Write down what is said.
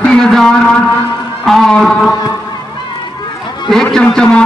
3000 और एक चमचमा।